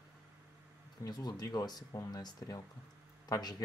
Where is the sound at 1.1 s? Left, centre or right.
Left.